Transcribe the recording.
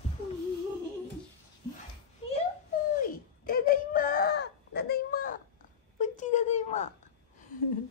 よーい、ただいま、ただいま、こっちただいま。